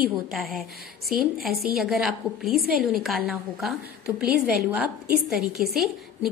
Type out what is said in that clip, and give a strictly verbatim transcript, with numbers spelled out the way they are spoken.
होता है। सेम ऐसे ही अगर आपको प्लेस वैल्यू निकालना होगा तो प्लेस वैल्यू आप इस तरीके से।